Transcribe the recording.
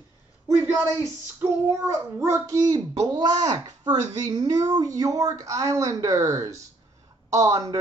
We've got a score rookie black for the New York Islanders,